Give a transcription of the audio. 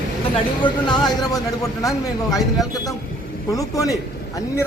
నడిబొట్టున హైదరాబాద్ నడిబొట్టున మేము 5 నెలల క్రితం కొనుక్కొని అన్ని.